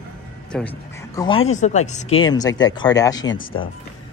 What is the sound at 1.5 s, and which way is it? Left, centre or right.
Speech, left.